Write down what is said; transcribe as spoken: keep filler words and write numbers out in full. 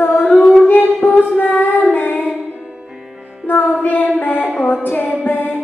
Ktorú nepoznáme, no vieme o tebe.